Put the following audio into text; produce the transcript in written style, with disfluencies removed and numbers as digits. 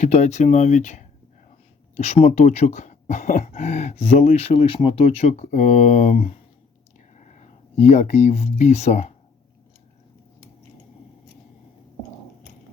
Китайці навіть шматочок залишили шматочок, як і в біса.